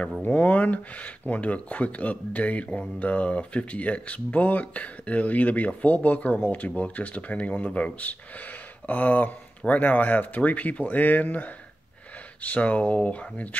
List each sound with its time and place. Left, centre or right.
0.2 s speech: left